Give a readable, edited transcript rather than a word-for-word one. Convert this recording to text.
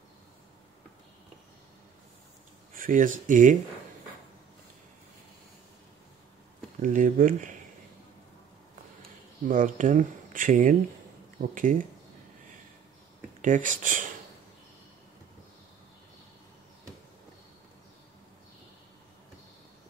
Phase A, label, margin, chain, okay, text.